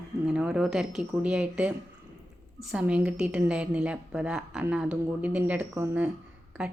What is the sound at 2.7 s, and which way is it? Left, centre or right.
A woman's voice, centre.